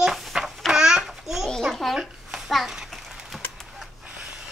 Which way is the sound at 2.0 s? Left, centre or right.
Centre.